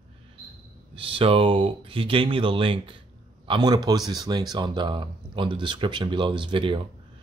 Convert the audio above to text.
So he gave me the link. I'm gonna post these links on the description below this video.